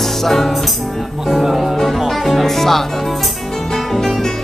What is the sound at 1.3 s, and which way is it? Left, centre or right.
Music, centre.